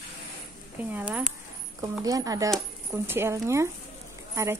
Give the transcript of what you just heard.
Oke, nyala. Kemudian ada kunci L-nya, ada.